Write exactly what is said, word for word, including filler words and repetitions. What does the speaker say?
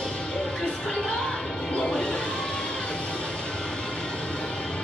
エクスカリバーモル。